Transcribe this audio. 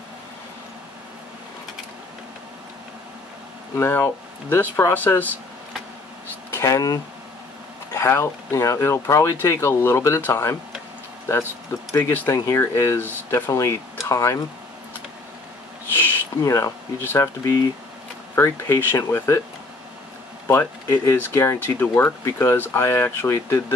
Now, this process can help, you know, it'll probably take a little bit of time. That's the biggest thing here, is definitely time. You know, you just have to be very patient with it. But it is guaranteed to work because I actually did